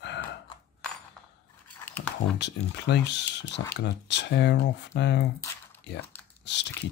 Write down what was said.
That holds it in place. Is that going to tear off now? Yeah, sticky.